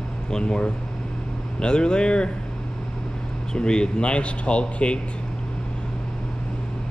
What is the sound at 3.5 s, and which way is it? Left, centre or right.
Speech, left.